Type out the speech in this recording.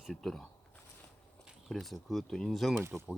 수 있도록. 그래서 그것도 인성을 또 보게.